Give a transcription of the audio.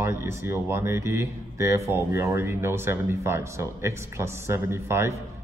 Y is equal to 180. Therefore, we already know 75. So x plus 75.